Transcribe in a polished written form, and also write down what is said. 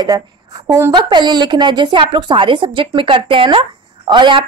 इधर होमवर्क पहले लिखना है, जैसे आप लोग सारे सब्जेक्ट में करते हैं ना। और यहाँ।